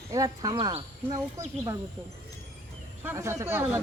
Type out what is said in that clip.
এবার থামা। না, ও কইতে পারবো তো। আচ্ছা, আচ্ছা।